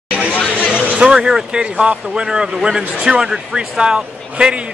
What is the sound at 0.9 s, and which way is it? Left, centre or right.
A man's voice, centre.